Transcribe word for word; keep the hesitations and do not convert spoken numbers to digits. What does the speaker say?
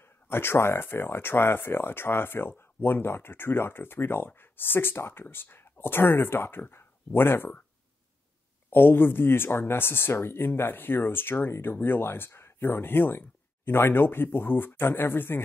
I try, I fail. I try, I fail. I try, I fail. One doctor, two doctor, three doctor, six doctors, alternative doctor, whatever. All of these are necessary in that hero's journey to realize your own healing. You know, I know people who've done everything.